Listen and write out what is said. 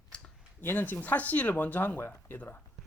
얘는 지금 4C를 먼저 한 거야, 얘들아.